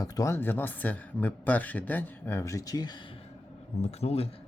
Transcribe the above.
Актуально для нас це ми перший день в житті вмикнули.